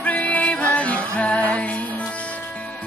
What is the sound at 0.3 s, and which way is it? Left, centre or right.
Music, left.